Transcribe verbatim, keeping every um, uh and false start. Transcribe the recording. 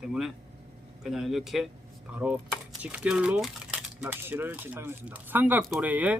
때문에 그냥 이렇게 바로 직결로 낚시를 진행했습니다. 삼각도래에.